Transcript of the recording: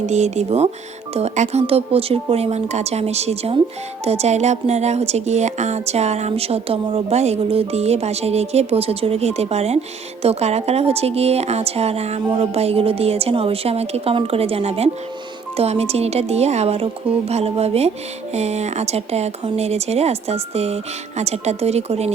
দিয়ে দিব। তো এখন তো প্রচুর পরিমাণ কাঁচা আমের সিজন, তো চাইলে আপনারা হচ্ছে গিয়ে আচার, আমসত্ত্ব, মোরব্বা এগুলো দিয়ে বাসায় রেখে বছর জুড়ে খেতে পারেন। তো কারা কারা হচ্ছে গিয়ে আচার, মোরব্বা এগুলো দিয়েছেন অবশ্যই আমাকে কমেন্ট করে জানাবেন। তো আমি চিনিটা দিয়ে আবারও খুব ভালোভাবে আচারটা এখন নেড়ে ছেড়ে আস্তে আস্তে আচারটা তৈরি করে।